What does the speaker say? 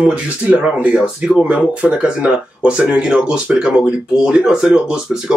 You're still around here. Sijui kama umeamua kufanya kazi na wasanii wengine wa gospel kama Willy Paul, yaani wasanii wa gospel, sijui.